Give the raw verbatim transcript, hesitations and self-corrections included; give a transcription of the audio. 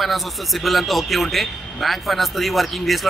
Finance వస్తుంది. సిబిల్ అంతా okay ఉంటే bank finance three working days లో.